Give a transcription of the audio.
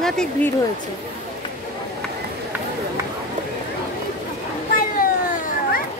সাংঘাতিক ভিড় হয়েছে।